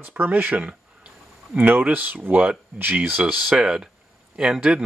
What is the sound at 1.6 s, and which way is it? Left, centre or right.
Speech, right.